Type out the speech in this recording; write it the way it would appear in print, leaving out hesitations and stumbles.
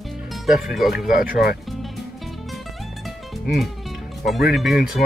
Definitely got to give that a try. I'm really beginning to